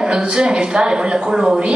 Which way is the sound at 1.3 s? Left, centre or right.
Centre.